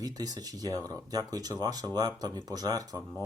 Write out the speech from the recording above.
2000 євро. Дякуючи вашим лептам і пожертвам,